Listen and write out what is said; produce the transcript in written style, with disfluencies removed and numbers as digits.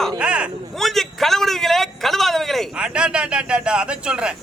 மூஞ்சி கழுவுடுவீங்களே, கழுவாதவங்களே. அடடடடடா, அதை சொல்றேன்.